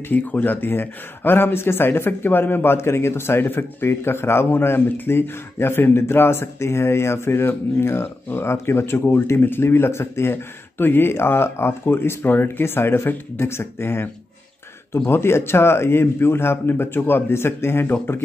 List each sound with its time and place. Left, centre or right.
0.1 s speech: left